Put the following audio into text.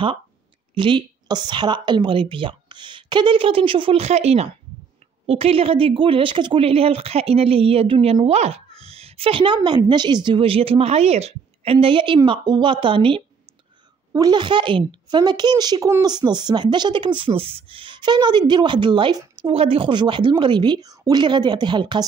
للصحراء المغربية. كذلك غادي نشوفوا الخائنه، وكاين اللي غادي يقول علاش كتقولي عليها الخائنه اللي هي دنيا نوار. فاحنا ما عندناش ازدواجية المعايير، عندنا يا اما وطني ولا خائن، فما كاينش يكون نص نص، ما عندناش هذاك نص نص. فهنا غادي دير واحد ال live وغادي يخرج واحد المغربي واللي غادي يعطيها القاس.